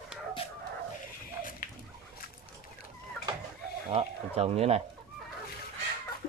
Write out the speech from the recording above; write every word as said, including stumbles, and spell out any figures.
Đó, mình trồng như thế này.